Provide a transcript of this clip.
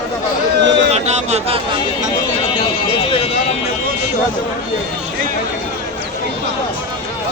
কাটা পাকা।